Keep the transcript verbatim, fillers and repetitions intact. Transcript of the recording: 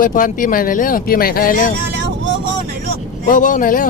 วยพรปีใหม่หน่อยเร็วปีใหม่ใครเร็ว เร็วเร็วเวอร์เวอร์หน่อยลูก เบ้อเบ้อหน่อยเร็ว